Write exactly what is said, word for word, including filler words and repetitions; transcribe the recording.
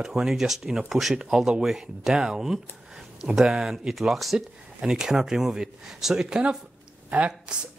But when you just you know push it all the way down, then it locks it and you cannot remove it. So it kind of acts